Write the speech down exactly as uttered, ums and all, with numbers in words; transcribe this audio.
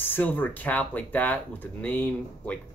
Silver cap like that with the name like.